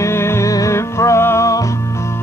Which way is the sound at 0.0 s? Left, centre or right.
Left.